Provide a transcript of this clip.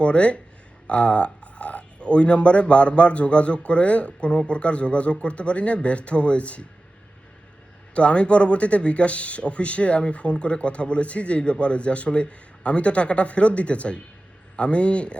পরে ওই নাম্বারে বারবার যোগাযোগ করে কোনো প্রকার যোগাযোগ করতে পারি না, ব্যর্থ হয়েছি। তো আমি পরবর্তীতে বিকাশ অফিসে আমি ফোন করে কথা বলেছি যে এই ব্যাপারে, যে আসলে আমি তো টাকাটা ফেরত দিতে চাই, আমি।